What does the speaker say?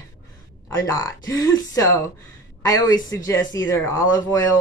A lot. So I always suggest either olive oil